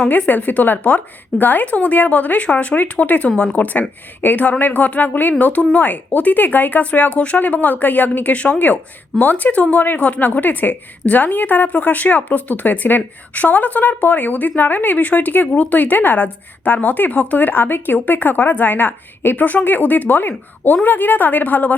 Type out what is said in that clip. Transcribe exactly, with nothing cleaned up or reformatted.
সঙ্গে সেলফি তোলার পর গায়ে চুমু দেওয়ার বদলে সরাসরি ঠোঁটে চুম্বন করছেন। এই ধরনের ঘটনাগুলি নতুন নয়। অতীতে গায়িকা শ্রেয়া ঘোষাল এবং অলকা ইয়াগনিকের সঙ্গেও মঞ্চে চুম্বনের ঘটনা ঘটেছে, যা নিয়ে তারা প্রকাশ্যে অপ্রস্তুত হয়েছিলেন। সমালোচনার পরে উদিত নারায়ণ এই বিষয়টিকে গুরুত্ব দিতে নারাজ। তার মতে, ভক্তদের আবেগকে উপেক্ষা করা যায় না। এই প্রসঙ্গে উদিত বলেন, অনুরাগীরা তাদের ভালোবাসা।